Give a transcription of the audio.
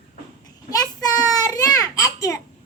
Yes or no?